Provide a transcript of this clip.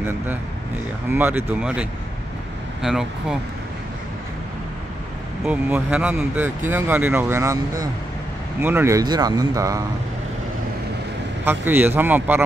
있는데 이게 한 마리 두 마리 해놓고 뭐 해놨는데 기념관이라고 해놨는데 문을 열질 않는다. 학교 예산만 빨아.